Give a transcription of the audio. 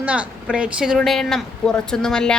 പ്രേക്ഷകരുടെ എണ്ണം കുറച്ചൊന്നുമല്ല.